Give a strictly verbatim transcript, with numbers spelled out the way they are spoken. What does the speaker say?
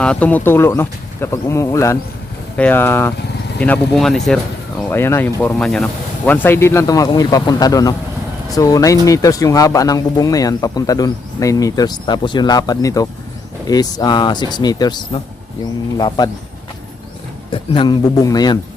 Tumutulo, no, kapag umuulan. Kaya pinabubungan ni sir. Oh, ayan na yung forma niya, no. One-sided lang ito mga kamukil papunta doon, no. So nine meters yung haba ng bubong na yan papunta doon, nine meters. Tapos yung lapad nito is uh, six meters, no, yung lapad ng bubong na yan.